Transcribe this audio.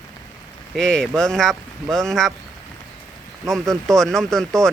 พี่เบิ่งครับ เบิ่งครับ นมต้นๆ นมต้นๆ